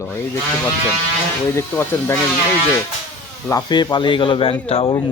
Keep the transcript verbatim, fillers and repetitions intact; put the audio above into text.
এই দেখতে পাচ্ছেন, ওই দেখতে পাচ্ছেন ব্যাঙের, ওই যে লাফিয়ে পালিয়ে গেল ব্যাঙটা ওর।